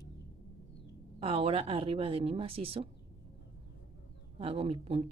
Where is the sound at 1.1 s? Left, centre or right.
Right.